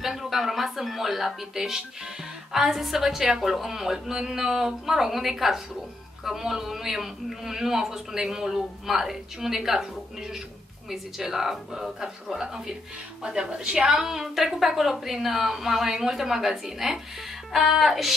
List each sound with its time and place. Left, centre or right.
0.0 s a man's voice: centre
10.9 s a man's voice: centre
13.2 s a woman's voice: right
13.8 s a man's voice: centre